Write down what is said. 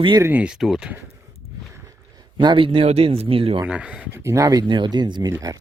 Вірність тут навіть не один з мільйона і навіть не один з мільярда.